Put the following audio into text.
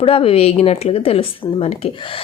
అవి వేగినట్లుగా తెలుస్తుంది మనకి.